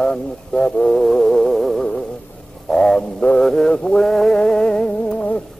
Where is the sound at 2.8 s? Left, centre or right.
Centre.